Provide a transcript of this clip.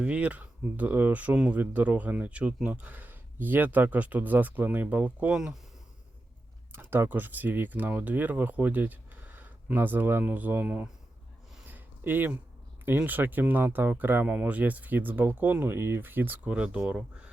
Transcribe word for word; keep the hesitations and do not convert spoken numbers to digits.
Двір, д- е, шуму від дороги не чутно. Є також тут засклений балкон. Також всі вікна у двір виходять на зелену зону. І інша кімната окрема, може, є вхід з балкону і вхід з коридору.